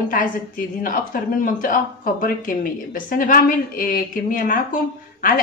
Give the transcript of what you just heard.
انت عايزه تدهني أكتر من منطقة كبري الكمية، بس أنا بعمل كمية معاكم على.